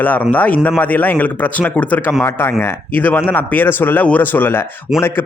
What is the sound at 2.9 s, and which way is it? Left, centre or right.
Speech, left.